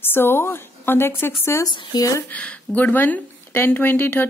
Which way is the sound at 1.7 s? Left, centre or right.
Left.